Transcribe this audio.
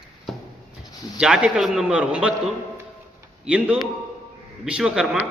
ಜಾತಿ ಕಲಂ ನಂಬರ್ 9, ಹಿಂದೂ ವಿಶ್ವಕರ್ಮ.